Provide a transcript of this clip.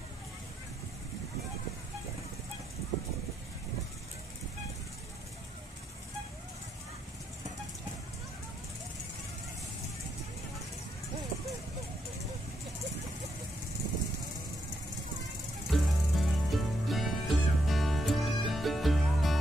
(no speech)